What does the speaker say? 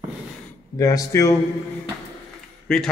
They are still.